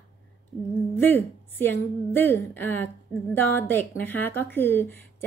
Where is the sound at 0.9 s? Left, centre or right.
Centre.